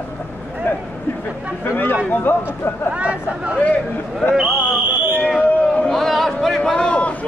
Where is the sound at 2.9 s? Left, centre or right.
Right.